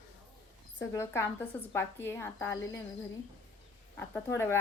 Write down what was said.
सगळं काम तसंच बाकी आहे. आता आलेले आहे मी घरी. आता थोडा वेळ.